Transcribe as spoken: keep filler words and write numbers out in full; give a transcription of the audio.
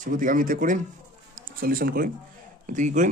গতিকে আমি এতিয়া কৰিম, চলিউশ্যন কৰিম। গতিকে কি কৰিম?